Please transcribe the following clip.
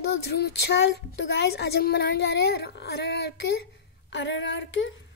तो ध्रुव मुच्छल। तो गाइस आज हम बनाने जा रहे हैं RRR के।